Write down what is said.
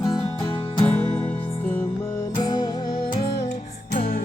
(no speech)